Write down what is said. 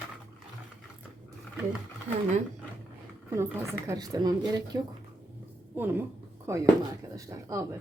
Ve hemen bunu fazla karıştırmam gerek yok. Unumu koyuyorum arkadaşlar. Aldığı.